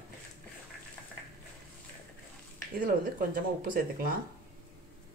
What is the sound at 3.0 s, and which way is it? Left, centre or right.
Speech, right.